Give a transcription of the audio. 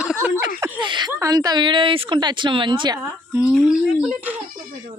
అంత వీడియో తీసుకుంటూ వచ్చినాం మంచిగా.